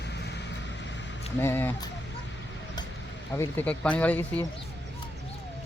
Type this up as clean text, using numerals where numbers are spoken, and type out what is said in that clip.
અને આવી રીતે કંઈક પાણી વાળીએ છીએ.